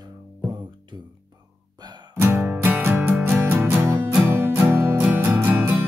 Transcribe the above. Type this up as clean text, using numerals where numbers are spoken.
1, 2, 4.